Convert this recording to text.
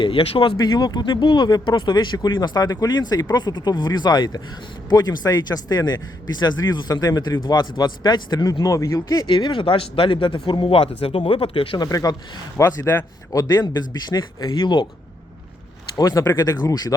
Якщо у вас би гілок тут не було, ви просто вище коліна ставите колінце і просто тут врізаєте. Потім з цієї частини після зрізу сантиметрів 20-25 стрільнуть нові гілки, і ви вже далі будете формувати. Це в тому випадку, якщо, наприклад, у вас йде один без бічних гілок. Ось, наприклад, як груші. Да?